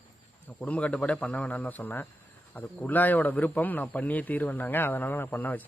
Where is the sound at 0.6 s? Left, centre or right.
Centre.